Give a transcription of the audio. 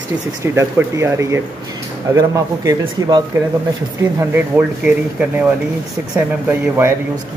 60 डग पट्टी आ रही है। अगर हम आपको केबल्स की बात करें तो हमने 1500 वोल्ट कैरी करने वाली 6 mm का ये वायर यूज़।